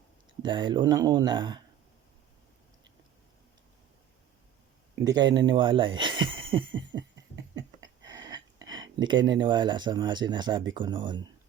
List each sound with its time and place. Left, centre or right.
0.4 s speech: centre
5.0 s speech: centre
6.9 s cough: centre
7.5 s a sound: centre
8.6 s speech: centre